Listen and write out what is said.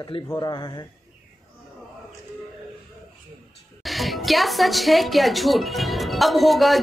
तकलीफ हो रहा है। क्या सच है क्या झूठ, अब होगा।